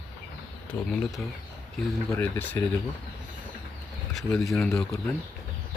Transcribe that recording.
তো মূলত কিছুদিন পরে এদের ছেড়ে দেবো। সবাই জন্য দোয়া করবেন।